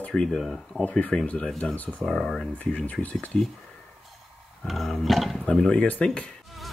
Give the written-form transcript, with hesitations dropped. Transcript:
All three frames that I've done so far are in Fusion 360. Let me know what you guys think.